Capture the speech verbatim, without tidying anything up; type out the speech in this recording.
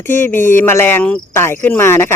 ที่มีแมลงไต่ขึ้นมานะคะ